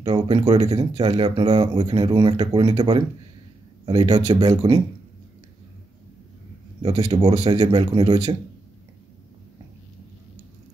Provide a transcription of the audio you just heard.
এটা ওপেন করে রেখেছেন, চাইলে আপনারা ওইখানে রুম একটা করে নিতে পারেন। আর এটা হচ্ছে ব্যালকনি, যথেষ্ট বড় সাইজের ব্যালকনি রয়েছে।